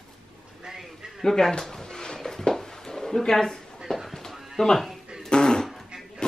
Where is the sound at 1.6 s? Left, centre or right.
Centre.